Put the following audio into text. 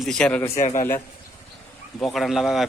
ते शहराकडे शहरात आल्यात. बोकडांना बघा.